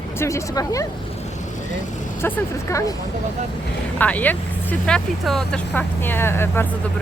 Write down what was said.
Czymś jeszcze pachnie? Czasem frytkami. A i jak się trafi, to też pachnie bardzo.